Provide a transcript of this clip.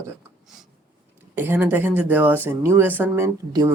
যাক। এখানে দেখেন যে দেওয়া আছে new assignment demo.